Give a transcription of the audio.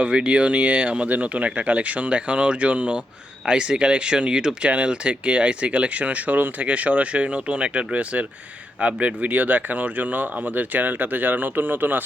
Video নিয়ে আমাদের নতুন একটা কালেকশন দেখানোর জন্য আইসি collection YouTube channel থেকে, আইসি কালেকশনের শোরুম থেকে সরাসরি নতুন একটা ড্রেসের আপডেট ভিডিও দেখানোর জন্য। আমাদের চ্যানেলটাতে যারা নতুন নতুন।